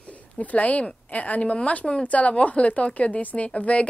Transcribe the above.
נפלאים, אני ממש ממליצה לבוא לטוקיו דיסני. וגם